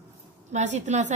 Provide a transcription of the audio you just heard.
बस इतना सा।